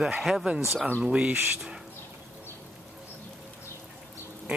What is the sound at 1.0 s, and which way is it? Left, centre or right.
Speech, centre.